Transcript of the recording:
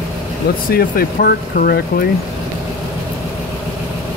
Let's see if they park correctly.